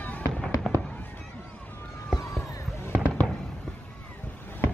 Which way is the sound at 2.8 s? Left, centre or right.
Left.